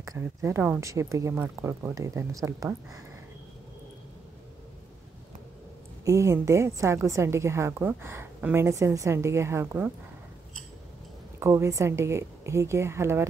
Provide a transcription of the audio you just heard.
ಬೇಕಾಗುತ್ತೆ. ರೌಂಡ್ ಶೇಪಿಗೆ ಮಾಡ್ಕೊಳ್ಬೋದು ಇದನ್ನು ಸ್ವಲ್ಪ. ಈ ಹಿಂದೆ ಸಾಗು ಸಂಡಿಗೆ ಹಾಗೂ ಮೆಣಸಿನ ಸಂಡಿಗೆ ಹಾಗೂ ಕೋವೆ ಸಂಡಿಗೆ ಹೀಗೆ ಹಲವಾರು.